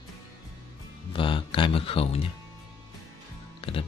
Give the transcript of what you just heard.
Và cài mật khẩu nhé. Cài đặt.